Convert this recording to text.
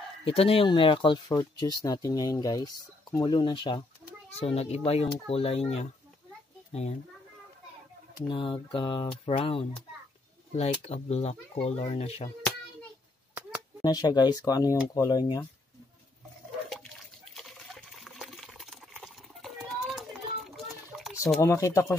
Ito na yung miracle fruit juice natin ngayon guys. Kumulo na siya. So nag-iba yung kulay niya. Ayan. Nag-brown. Like a black color na siya. Na siya guys kung ano yung color niya. So kung makita ko